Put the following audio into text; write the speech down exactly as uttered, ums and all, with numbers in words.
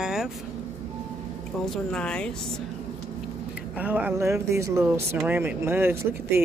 Those are nice. Oh, I love these little ceramic mugs. Look at these.